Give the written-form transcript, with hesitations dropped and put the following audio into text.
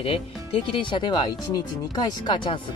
で、定期電車では1日2回しかチャンス。